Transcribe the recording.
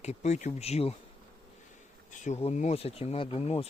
Кипить у бджіл. Всього носять і меду носять.